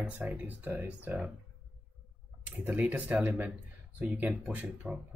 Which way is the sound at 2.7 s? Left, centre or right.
Right.